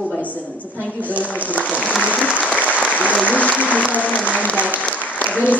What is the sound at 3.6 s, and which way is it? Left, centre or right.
Speech, left.